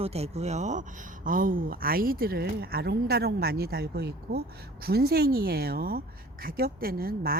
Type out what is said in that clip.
되고요. 아우, 아이들을 아롱다롱 많이 달고 있고 군생이에요. 가격대는